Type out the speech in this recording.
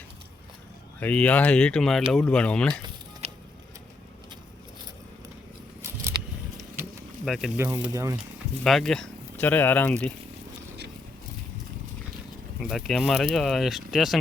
એ આ હીટમાં એટલે ઉડવાનું હમણાં. બાકી બેહું બધી હમણાં ભાગ્ય ચરે આરામથી. બાકી અમારે જો સ્ટેશન.